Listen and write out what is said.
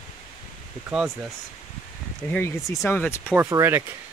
that caused this. And here you can see some of it's porphyritic.